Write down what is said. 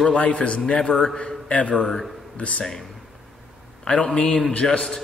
Your life is never, ever the same. I don't mean just